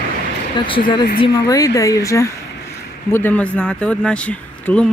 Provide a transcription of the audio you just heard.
Так що зараз Діма вийде і вже будемо знати. От наші тлумачі.